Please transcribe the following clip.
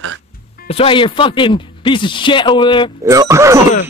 That's right, you fucking piece of shit over there. Yeah.